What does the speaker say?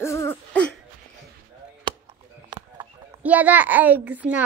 Yeah, that egg's not.